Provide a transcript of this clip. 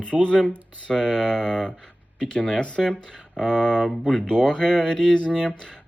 Французи, це пікінеси, бульдоги різні.